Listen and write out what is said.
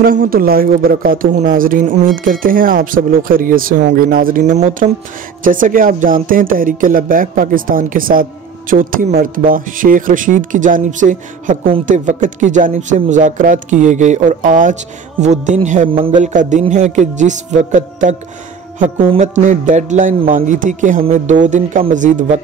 रहमतुल्लाहि व बरकातुहू। नाज़रीन, उम्मीद करते हैं आप सब लोग खैरियत से होंगे। नाज़रीन मोहतरम, जैसा कि आप जानते हैं, तहरीक लब्बैक पाकिस्तान के साथ चौथी मर्तबा शेख रशीद की जानिब से, हुकूमत वक़्त की जानिब से मुज़ाकरात किए गए और आज वो दिन है, मंगल का दिन है कि जिस वक़्त तक हुकूमत ने डेडलाइन मांगी थी कि हमें 2 दिन का मज़ीद वक्त।